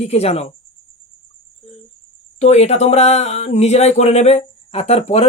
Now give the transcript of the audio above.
লিখে জানাও। তো এটা তোমরা নিজেরাই করে নেবে। আর তারপরে।